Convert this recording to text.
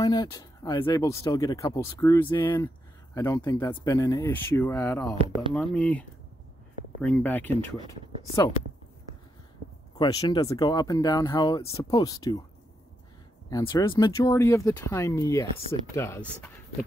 It, I was able to still get a couple screws in. I don't think that's been an issue at all, but let me bring back into it. So, question, does it go up and down how it's supposed to? Answer is majority of the time, yes, it does. The